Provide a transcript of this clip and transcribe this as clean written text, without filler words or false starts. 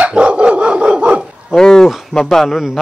Ô, mà bạn luôn.